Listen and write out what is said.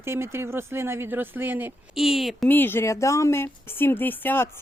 рослина від рослини. І між рядами 70.